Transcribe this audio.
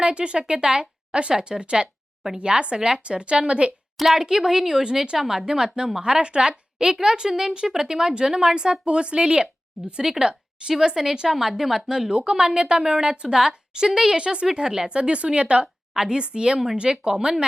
होण्याची शक्यता आहे अशा चर्चा आहेत. पण या सगळ्या चर्चांमध्ये लाडकी बहीण योजनेच्या माध्यमातून महाराष्ट्रात एकनाथ शिंदेंची प्रतिमा जनमानसात पोहोचलेली आहे. दुसरीकडं शिवसेनेच्या माध्यमातून लोकमान्यता मिळवण्यात सुद्धा शिंदे यशस्वी ठरल्याचं दिसून येतं. आधी सीएम म्हणजे कॉमन.